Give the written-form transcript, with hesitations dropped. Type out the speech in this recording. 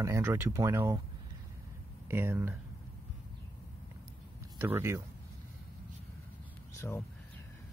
Android 2.0 in the review. So.